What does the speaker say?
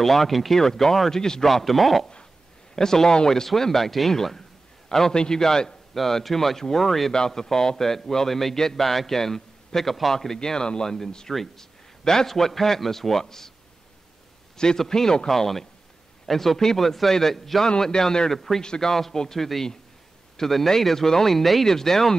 Lock and key with guards. He just dropped them off. That's a long way to swim back to England. I don't think you've got too much worry about the thought that, well, they may get back and pick a pocket again on London streets. That's what Patmos was. See, it's a penal colony. And so people that say that John went down there to preach the gospel to the natives, with only natives down